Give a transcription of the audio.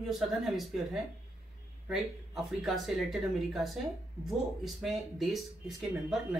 जो southern hemisphere है, right, Africa से, लैटिन अमेरिका से, वो इसमें देश इसके मेंबर।